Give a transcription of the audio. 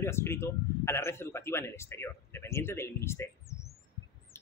Adscrito a la red educativa en el exterior, dependiente del Ministerio.